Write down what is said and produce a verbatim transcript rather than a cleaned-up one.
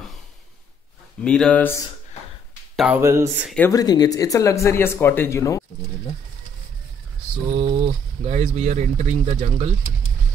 Mirrors, towels, everything. It's it's a luxurious cottage, you know. So guys, we are entering the jungle.